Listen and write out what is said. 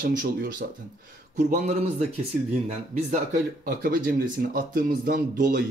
Başlamış oluyor zaten. Kurbanlarımız da kesildiğinden, biz de Akabe cemresini attığımızdan dolayı.